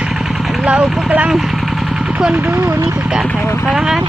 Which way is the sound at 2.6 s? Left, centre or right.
Right.